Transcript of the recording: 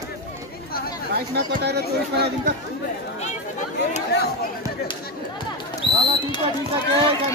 22मा कटाएर 24 बनाइदिन्छ। ल ठिक छ, ठिक छ, केही छैन।